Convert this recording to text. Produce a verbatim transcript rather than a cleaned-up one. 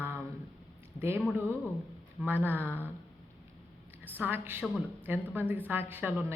దేవుడు మన సాక్ష్యములు, ఎంతమందికి సాక్ష్యాలు ఉన్నాయి?